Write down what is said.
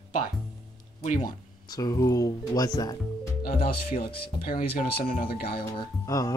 Bye. What do you want? So who was that? That was Felix. Apparently he's gonna send another guy over. Oh,